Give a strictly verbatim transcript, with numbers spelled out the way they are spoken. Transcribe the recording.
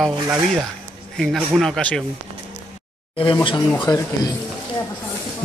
La vida en alguna ocasión. Ya vemos a mi mujer que